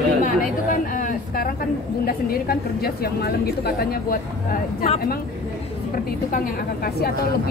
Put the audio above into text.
Nah itu kan sekarang kan Bunda sendiri kan kerja siang malam gitu katanya buat emang seperti itu Kang yang akan kasih atau lebih?